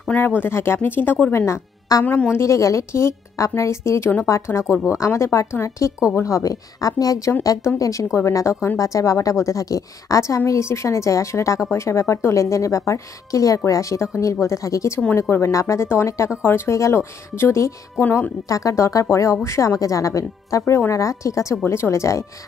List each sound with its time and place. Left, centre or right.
0.1 s speech: left
1.3 s speech: left
2.0 s a woman's voice: left
2.3 s a woman's voice: left
6.2 s speech: left
7.6 s a woman's voice: left
15.1 s speech: left
18.5 s a woman's voice: left
21.6 s speech: left